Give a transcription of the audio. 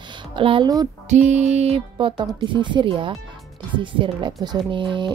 Lalu dipotong, disisir ya, disisir lek bosone.